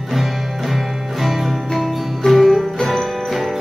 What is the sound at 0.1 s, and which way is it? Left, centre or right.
Music, centre.